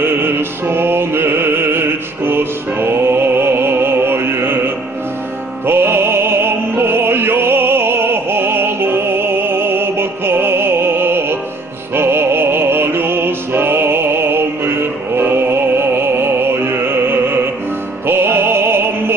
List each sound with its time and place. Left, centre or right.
0.0 s music: right
5.7 s opera: right
11.9 s music: right